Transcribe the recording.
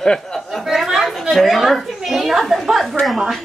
Grandma, Taylor? Nothing but Grandma.